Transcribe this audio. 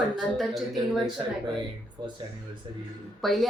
पण नंतरचे 3 वर्ष नाही कळले. First anniversary. पहिली.